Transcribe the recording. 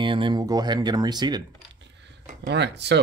And then we'll go ahead and get them reseated. All right, so